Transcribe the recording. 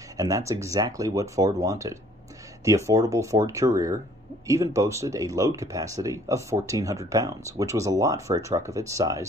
And that's exactly what Ford wanted. The affordable Ford Courier even boasted a load capacity of 1,400 pounds, which was a lot for a truck of its size.